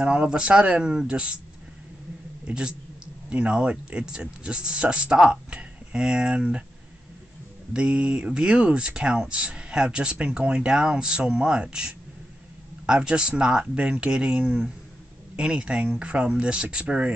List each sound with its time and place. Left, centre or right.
0.0 s speech: centre
2.5 s speech: centre
7.7 s speech: centre